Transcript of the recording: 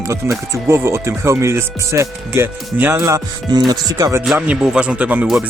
O tym nakryciu głowy, o tym hełmie jest przegenialna. Co ciekawe dla mnie, bo uważam, tutaj mamy łeb.